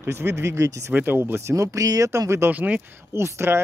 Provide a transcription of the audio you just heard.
То есть вы двигаетесь в этой области, но при этом вы должны устраивать.